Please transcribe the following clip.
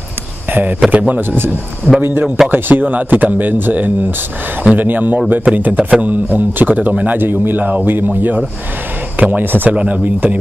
Perquè bueno, va vindre un poc així donat i també ens venia molt bé per intentar fer un xicotet homenatge i humil a Ovidi Montllor, que enguany estem celebrant el 20.